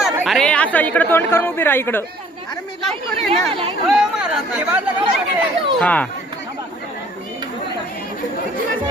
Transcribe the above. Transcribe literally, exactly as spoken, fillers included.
अरे, असं इकडं तोंड करून उभी राहा इकडं. हा.